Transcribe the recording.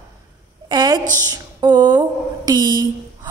HOT.